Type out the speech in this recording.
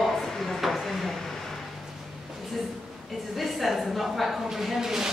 What he has got in him. It is this sense of not quite comprehending.